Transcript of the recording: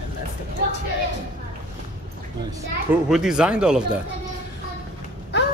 And that's the courtyard. Nice. Who designed all of that?